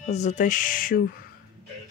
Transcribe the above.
Затащу.